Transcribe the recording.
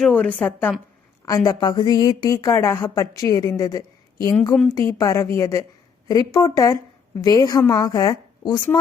ஒரு சத்தம். அந்த பகுதியே தீக்காடாக பற்றி எரிந்தது. எங்கும் தீ பரவியது. ரிப்போர்ட்டர் வேகமாக உஸ்மா.